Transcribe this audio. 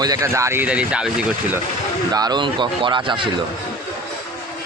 ওই যে একটা দাঁড়িয়ে দাঁড়িয়ে চা বিক্রি করছিল, দারুণ কড়া চা ছিল।